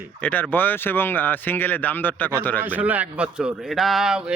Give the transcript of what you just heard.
এটার বয়স এবং সিঙ্গেলের দাম দরটা কত রাখবেন? হলো 1 বছর। এটা।